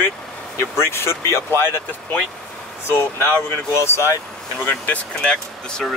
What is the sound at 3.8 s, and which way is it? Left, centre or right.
Speech, left.